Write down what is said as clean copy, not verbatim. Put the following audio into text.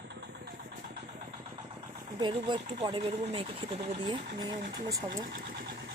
বেরোবো একটু পরে বেরোবো, মেয়েকে খেতে দেবো দিয়ে। মেয়ে উঠলো সবে।